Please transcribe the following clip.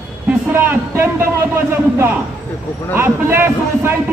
तिसरा अत्यंत महत्वाचा मुद्दा, आपल्या सोसायटी.